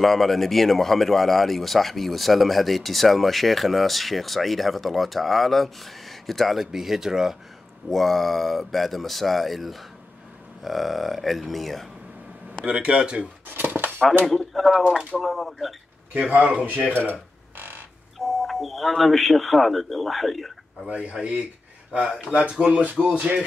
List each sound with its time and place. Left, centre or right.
0.0 s speech: centre
7.9 s speech: centre
12.6 s speech: centre
13.5 s cutlery: right
14.2 s speech: centre
16.2 s speech: right
17.6 s chicken: right
18.2 s speech: centre
20.9 s speech: right